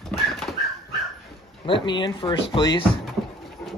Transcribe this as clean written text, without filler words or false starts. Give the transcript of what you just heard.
Let me in first, please.